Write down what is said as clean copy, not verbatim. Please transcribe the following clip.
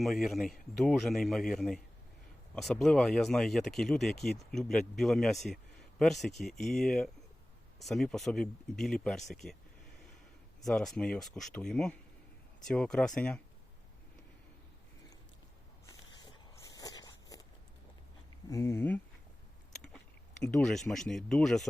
Неймовірний, дуже неймовірний. Особливо, я знаю, є такі люди, які люблять білом'ясі персики і самі по собі білі персики. Зараз ми його скуштуємо, цього красення. Дуже смачний, дуже.